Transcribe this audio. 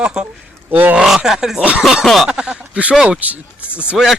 О! О! Пішов, своя.